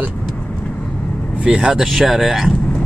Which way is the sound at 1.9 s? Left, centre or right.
Centre.